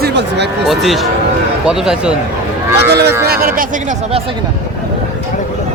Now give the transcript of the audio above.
বলছি ভাই। 25। কত চাইছেন? কত হলে বেচবেন? একবারে বেচে কিনা সব বেচে কিনা।